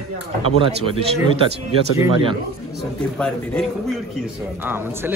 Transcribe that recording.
Abonați-vă, deci nu uitați, Viața de Marian. Suntem parteneri cu Wilkinson. Am înțeles.